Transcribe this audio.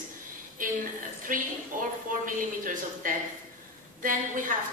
In 3 or 4 millimeters of depth. Then we have